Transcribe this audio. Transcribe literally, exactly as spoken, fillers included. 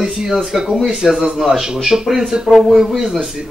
Венеціанська комісія зазначила, що принцип правової визначеності.